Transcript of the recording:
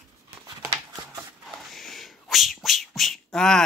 Ah,